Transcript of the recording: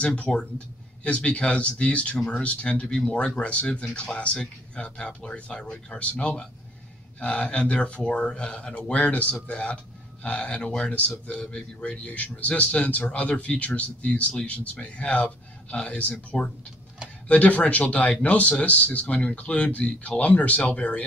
Important is because these tumors tend to be more aggressive than classic papillary thyroid carcinoma. And therefore, an awareness of that, an awareness of the maybe radiation resistance or other features that these lesions may have is important. The differential diagnosis is going to include the columnar cell variant.